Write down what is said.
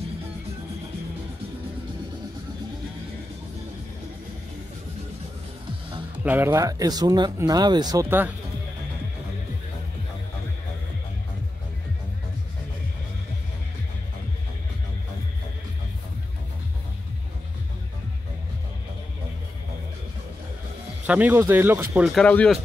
La verdad es una navezota. Pues amigos de Locos por el Car Audio,